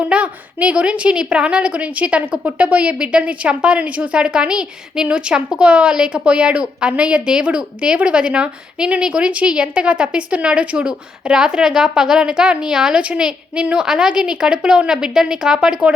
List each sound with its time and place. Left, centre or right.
0.0 s a woman's voice: centre